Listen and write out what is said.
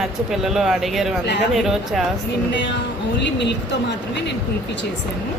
నచ్చి పిల్లలు అడిగారు, అందుకని ఈరోజు చేస్తుంది. నిన్న ఓన్లీ మిల్క్తో మాత్రమే నేను కుల్ఫీ చేశాను.